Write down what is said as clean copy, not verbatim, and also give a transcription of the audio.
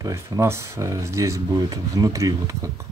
То есть у нас здесь будет внутри, вот как.